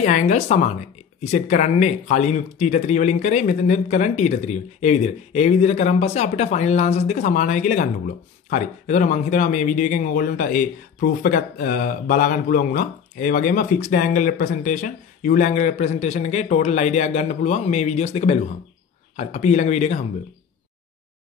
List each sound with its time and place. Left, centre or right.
0.0 s speech: left